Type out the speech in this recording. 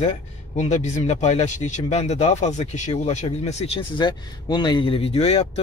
Bunu da bizimle paylaştığı için ben de daha fazla kişiye ulaşabilmesi için size bununla ilgili video yaptım.